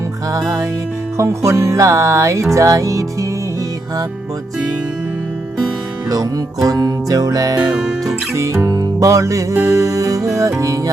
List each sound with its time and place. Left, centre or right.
0.3 s music: right
6.7 s music: right
7.8 s music: centre
8.4 s music: right